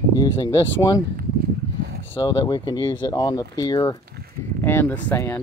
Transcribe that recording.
Using this one so that we can use it on the pier and the sand.